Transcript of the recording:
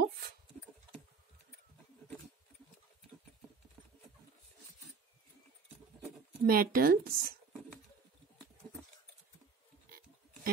Metals.